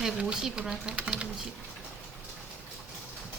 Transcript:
150으로 할까요? 150.